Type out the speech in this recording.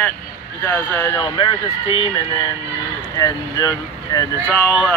Because you know, America's team, and it's all.